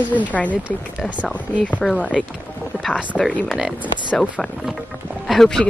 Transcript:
I've been trying to take a selfie for like the past 30 minutes. It's so funny. I hope she